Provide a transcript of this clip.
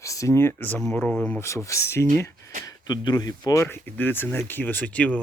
В стіні замуровуємо все в стіні. Тут другий поверх, і дивіться, на якій висоті.